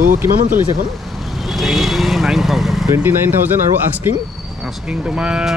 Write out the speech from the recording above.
তো কিমানমান চলিছে এখন? 29,000। 29,000। আৰু আস্কিং? আস্কিং তোমাৰ।